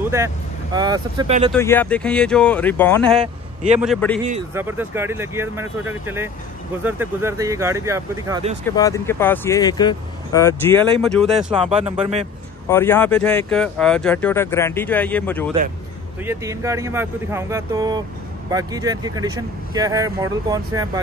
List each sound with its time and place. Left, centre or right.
0.0 s vehicle: centre
0.7 s speech: centre
1.5 s speech: centre
8.6 s speech: centre
11.5 s speech: centre
12.6 s speech: centre
16.3 s speech: centre